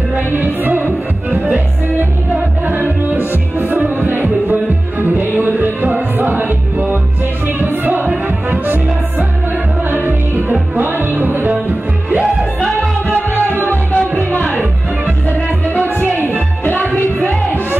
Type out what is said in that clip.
Trăiesc. Veseli Dodanul și cu sufletul bun, de urât o soare muncești cu spor și la sărbătoare draconii cu don. Stai mă, Gabriel, măi, domn primar, și să trăiască toți cei de la Prifești.